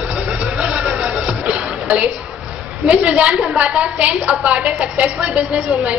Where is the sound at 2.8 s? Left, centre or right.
Centre.